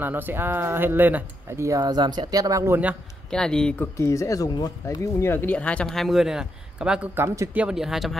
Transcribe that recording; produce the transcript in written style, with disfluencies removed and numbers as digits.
Là nó sẽ lên này. Đấy, thì giờ em sẽ test các bác luôn nhá. Cái này thì cực kỳ dễ dùng luôn. Đấy, ví dụ như là cái điện 220 này này, các bác cứ cắm trực tiếp vào điện 220.